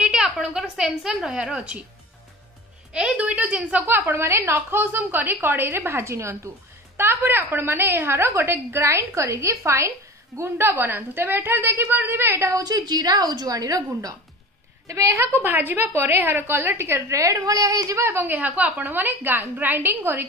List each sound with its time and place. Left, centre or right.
0.0 s a woman's voice: centre
2.9 s a woman's voice: centre
4.0 s a woman's voice: right
4.9 s a woman's voice: right
7.0 s a woman's voice: right
10.6 s a woman's voice: right
12.4 s speech: right
14.9 s a woman's voice: right
15.4 s a woman's voice: right
17.1 s a woman's voice: right
18.0 s a woman's voice: right
18.3 s a woman's voice: right